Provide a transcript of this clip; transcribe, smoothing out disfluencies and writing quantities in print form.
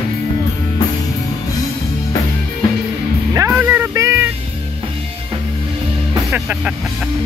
No, little bit.